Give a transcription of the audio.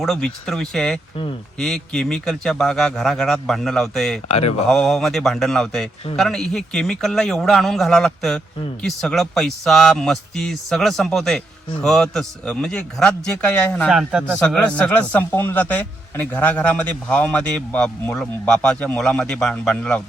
एवढं विचित्र विषय आहे. हे केमिकलच्या बागा घराघरात भांडणं लावतंय, अरे वा. भावाभावामध्ये भांडण लावतंय. कारण हे केमिकलला एवढं आणून घालावं लागतं की सगळं पैसा, मस्ती सगळं संपवतंय. खत म्हणजे घरात जे काही आहे ना, सगळं शांतता सगळं सगळं संपवून जात आहे आणि घराघरामध्ये, भावामध्ये, बापाच्या मुलामध्ये भांडण लावतंय.